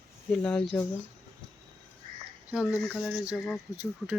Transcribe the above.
লাল জবা, চন্দন কালারের জবা প্রচুর ফুটে।